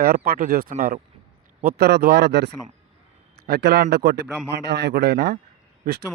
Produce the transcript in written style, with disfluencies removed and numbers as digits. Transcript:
ఏర్పాట్లు చేస్తున్నారు. ఉత్తర ద్వార దర్శనం. అఖిలాండ కోటి బ్రహ్మాండ నాయకుడైన విష్ణు.